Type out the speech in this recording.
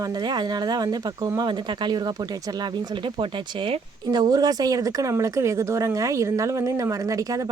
வந்தது. அதனால தான் வந்து பக்குவமாக வந்து தக்காளி ஊறுகாய் போட்டு வச்சிடலாம் அப்படின்னு சொல்லிட்டு போட்டாச்சு. இந்த ஊறுகாய் செய்கிறதுக்கு நம்மளுக்கு வெகு தூரங்க. இருந்தாலும் வந்து இந்த மருந்தடிக்காத.